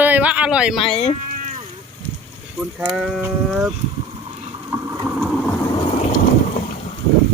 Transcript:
เลยว่าอร่อยไหม ขอบคุณครับ